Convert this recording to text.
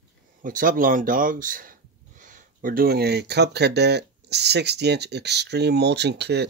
What's up, lawn dogs? We're doing a Cub Cadet 60-inch extreme mulching kit.